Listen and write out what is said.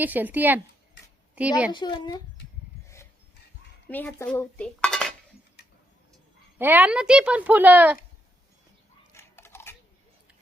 Special ती आण, ती बी आण. शिवण्या, मी ह्याचा होते. ए, आण ना ती पण फुलं.